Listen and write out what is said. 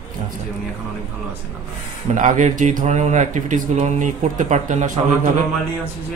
যে উনি এখন অনেক ভালো আছেন। মানে আগের যেই ধরনের ওনার অ্যাক্টিভিটিস গুলো উনি করতে পারতেন না স্বাভাবিকভাবে, নর্মালি হচ্ছে যে।